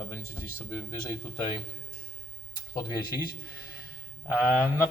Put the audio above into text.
Będzie gdzieś sobie wyżej tutaj podwiesić.